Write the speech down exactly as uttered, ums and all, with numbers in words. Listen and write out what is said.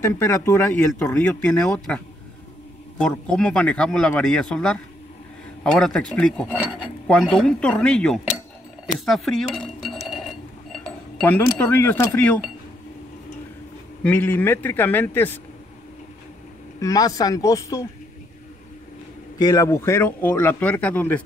Temperatura y el tornillo tiene otra, por cómo manejamos la varilla de soldar. Ahora te explico. Cuando un tornillo está frío, cuando un tornillo está frío, milimétricamente es más angosto que el agujero o la tuerca donde